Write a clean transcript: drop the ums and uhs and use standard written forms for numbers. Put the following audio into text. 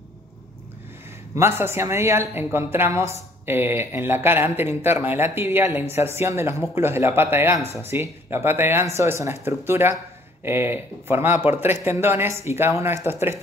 Más hacia medial encontramos en la cara anterointerna de la tibia la inserción de los músculos de la pata de ganso, ¿sí? La pata de ganso es una estructura formada por tres tendones y cada uno de estos tres